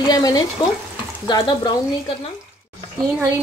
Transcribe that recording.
लिया मैंने इसको, ज़्यादा ब्राउन नहीं करना। 3 हरी।